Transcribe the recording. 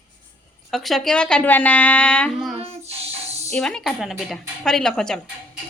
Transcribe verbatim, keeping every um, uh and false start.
અક્ષર કેવા કાઢવાના? એવા નહીં કાઢવાના બેટા. ફરી લખો, ચાલો.